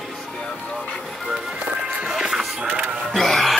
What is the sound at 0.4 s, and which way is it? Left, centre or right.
Music, left.